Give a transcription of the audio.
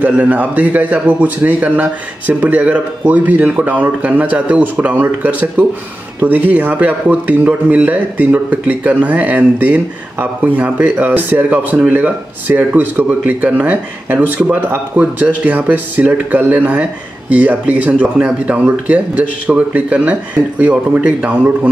कर लेना। अब देखिए गाइस, आपको कुछ नहीं करना, सिंपली अगर आप कोई भी रील को डाउनलोड करना चाहते हो उसको डाउनलोड कर सकते हो। तो देखिए यहाँ पे आपको 3 डॉट मिल रहा है, 3 डॉट पे क्लिक करना है एंड then आपको यहाँ पे शेयर का ऑप्शन मिलेगा, शेयर टू, इसके ऊपर क्लिक करना है। एंड उसके बाद आपको जस्ट यहाँ पे सिलेक्ट कर लेना है ये एप्लीकेशन जो आपने अभी डाउनलोड किया है, जस्ट इसके ऊपर क्लिक करना है, ये ऑटोमेटिक डाउनलोड होना।